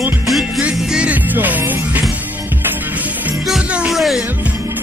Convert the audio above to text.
Get, get, get it, go. Do the rail.